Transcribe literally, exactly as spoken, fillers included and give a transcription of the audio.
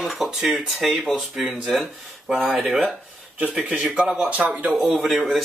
Put two tablespoons in when I do it, just because you've got to watch out you don't overdo it with this.